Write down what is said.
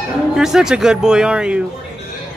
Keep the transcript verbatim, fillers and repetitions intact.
You're such a good boy, aren't you?